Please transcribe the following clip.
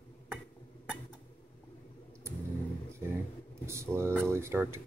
And see, you slowly start to